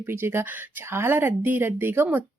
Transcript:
బిజీగా చాలా రద్దీ రద్దీగా.